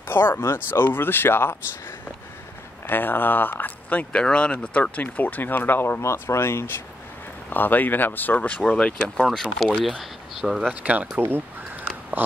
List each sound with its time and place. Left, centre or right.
0.1 s speech: left
2.9 s speech: left
4.1 s speech: centre; by 6.8 s left
7.4 s speech: left; by 9.5 s centre
9.8 s speech: centre
10.7 s speech: right
11.1 s speech: right